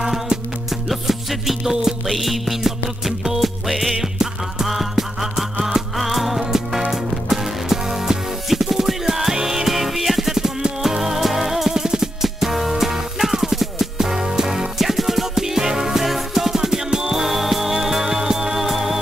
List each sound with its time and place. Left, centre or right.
0.7 s music: centre
1.6 s music: centre
2.0 s music: centre
4.0 s music: centre